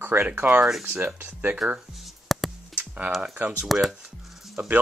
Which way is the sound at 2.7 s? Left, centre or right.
Right.